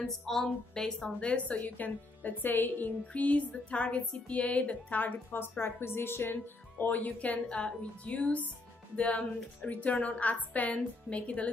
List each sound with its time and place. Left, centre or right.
0.0 s a woman's voice: centre
1.2 s a woman's voice: left
3.1 s a woman's voice: left
7.4 s a woman's voice: left